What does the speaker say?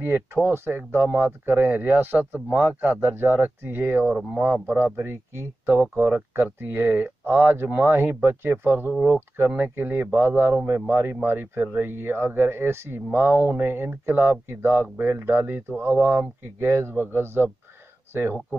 लिए ठोस इकदाम करें। रियासत माँ का दर्जा रखती है और माँ बराबरी की तवक्को करती है। आज माँ ही बच्चे फरोख्त करने के लिए बाज़ारों में मारी मारी फिर रही है। अगर ऐसी माओं ने इनकलाब की दाग बेल डाली तो अवाम की गैज़ व गज़ब से हुक्म।